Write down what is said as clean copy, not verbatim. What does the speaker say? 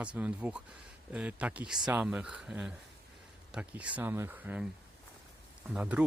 Nazwę dwóch takich samych nadruków.